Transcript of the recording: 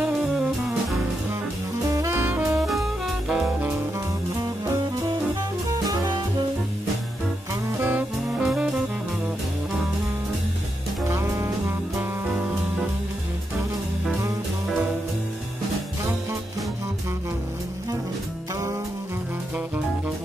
(no speech)